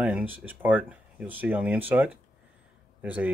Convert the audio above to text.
Lens is part, you'll see on the inside, there's a